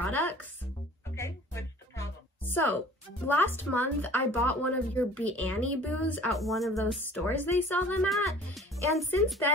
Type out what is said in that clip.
Products. Okay, what's the problem? So, last month I bought one of your Beanie Boos at one of those stores they sell them at, and since then